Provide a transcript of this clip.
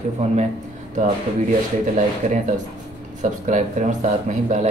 Phone में। तो आपको वीडियो अच्छी लगी तो लाइक करें, सब्सक्राइब करें और साथ में ही बेल।